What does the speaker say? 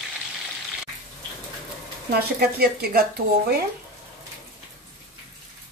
Наши котлетки готовы.